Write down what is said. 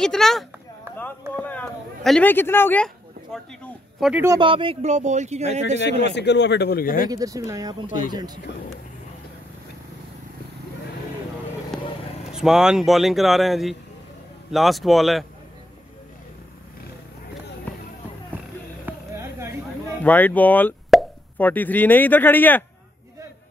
कितना अली भाई कितना हो गया? 42। अब आप एक बॉल की जो है इधर से सिंगल हुआ फिर डबल हो गया। इधर से बनाए आप अंपायर से। उस्मान बॉलिंग करा रहे हैं जी, लास्ट बॉल है, वाइट बॉल 43 नहीं इधर खड़ी है।